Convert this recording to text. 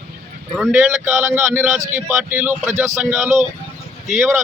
రెండేళ్ల కాలంగా అన్ని రాజకీయ పార్టీలు, ప్రజా సంఘాలు తీవ్ర